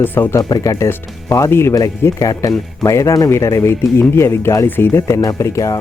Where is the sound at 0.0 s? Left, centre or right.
Left.